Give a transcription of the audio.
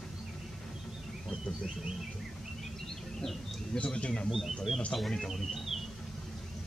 Es precioso esto. Y eso que tiene una mula, todavía no está bonita, bonita.